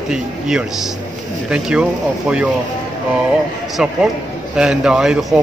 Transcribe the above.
Years. Thank you for your support, and I hope.